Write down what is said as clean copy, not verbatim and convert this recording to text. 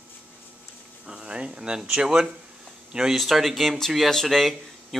All right, and then Chitwood, you know, you started game 2 yesterday. You